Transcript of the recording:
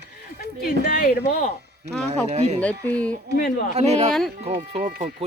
มันกินได้หรือบ่ เขากินได้ปี แม่นบ่ อันนี้นะ แม่น ของชอบของคน